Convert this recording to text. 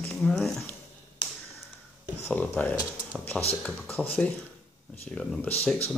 Right. Followed by a plastic cup of coffee. So you've got number 6 on.